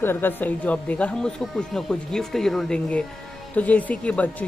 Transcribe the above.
का सही जवाब देगा हम उसको कुछ ना कुछ गिफ्ट जरूर देंगे। तो जैसे कि बच्चों।